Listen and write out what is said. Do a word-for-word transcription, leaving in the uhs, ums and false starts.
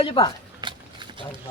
પા.